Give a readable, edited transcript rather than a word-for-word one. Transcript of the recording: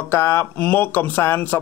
ការមកកំសាន្ត។